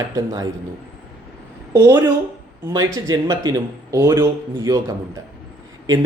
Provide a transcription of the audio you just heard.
മറ്റൊന്നായിരുന്നു. ഓരോ മനുഷ്യജന്മത്തിനും ഓരോ നിയോഗമുണ്ട് എന്ന്.